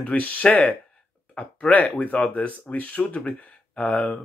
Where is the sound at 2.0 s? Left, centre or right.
Left.